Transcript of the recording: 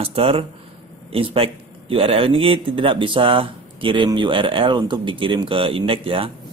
Master inspect URL ini tidak bisa kirim URL untuk dikirim ke index ya.